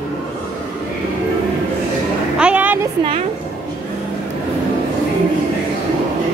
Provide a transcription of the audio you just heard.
Ay, alis na.